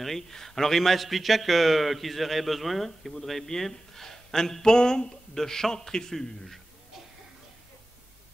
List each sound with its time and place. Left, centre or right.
0.0 s a man's voice: centre